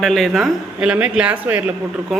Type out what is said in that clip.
மாடலே தான். எல்லாமே கிளாஸ் ஒயரில் போட்டிருக்கோம்.